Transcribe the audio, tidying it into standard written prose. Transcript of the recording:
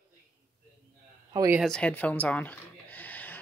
Oh, he has headphones on.